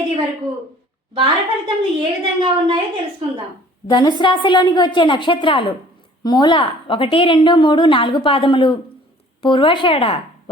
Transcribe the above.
తేదీ వరకు వార ఫలితములు ఏ విధంగా ఉన్నాయో తెలుసుకుందాం. ధనుసు రాశిలోనికి వచ్చే నక్షత్రాలు మూల 1, 2, 3, 4 పాదములు, పూర్వాషాఢ.